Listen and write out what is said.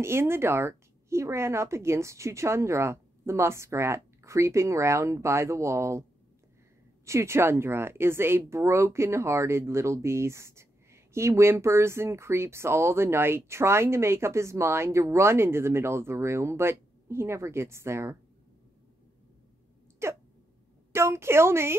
In the dark, he ran up against Chuchundra, the muskrat, creeping round by the wall. Chuchundra is a broken-hearted little beast. He whimpers and creeps all the night, trying to make up his mind to run into the middle of the room, but he never gets there. Don't kill me,